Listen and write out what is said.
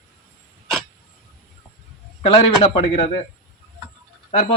கிளறி விடப்படுகிறது. தற்போது.